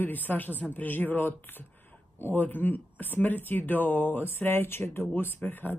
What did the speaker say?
Ljudi, svašta sam preživela od smrti do sreće, do uspeha.